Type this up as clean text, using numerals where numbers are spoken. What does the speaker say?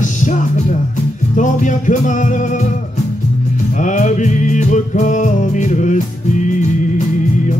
S'acharne tant bien que mal à vivre comme il respire.